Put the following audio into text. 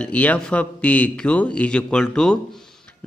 FPQ is equal to.